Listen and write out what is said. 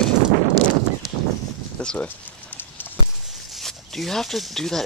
This way. Do you have to do that?